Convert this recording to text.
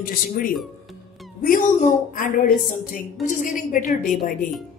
Interesting video. We all know Android is something which is getting better day by day.